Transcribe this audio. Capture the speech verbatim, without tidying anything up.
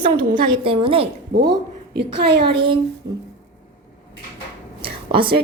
동사기 때문에 뭐 requiring 음. 왔을.